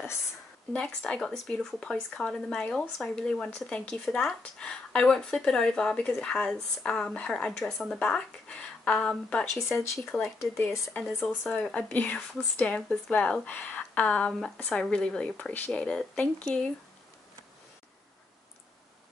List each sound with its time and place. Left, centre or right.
0.8 s speech: centre
7.7 s speech: centre
8.0 s speech: centre
9.6 s speech: left
11.1 s speech: centre
11.5 s speech: centre